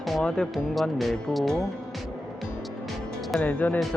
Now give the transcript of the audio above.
청와대 본관 내부. 예전에.